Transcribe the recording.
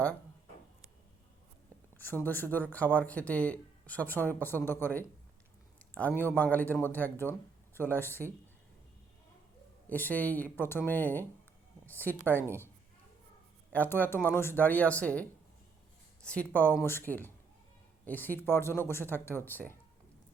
সুন্দর সুন্দর খাবার খেতে সবসময় পছন্দ করে। আমিও বাঙালিদের মধ্যে একজন, চলে আসছি। এসেই প্রথমে সিট পাইনি, এত এত মানুষ দাঁড়িয়ে আছে, সিট পাওয়া মুশকিল। এই সিট পাওয়ার জন্য বসে থাকতে হচ্ছে।